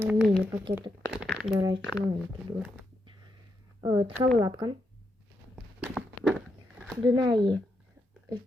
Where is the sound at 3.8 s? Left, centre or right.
Centre.